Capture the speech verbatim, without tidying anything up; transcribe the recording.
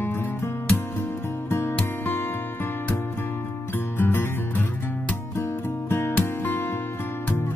(no speech)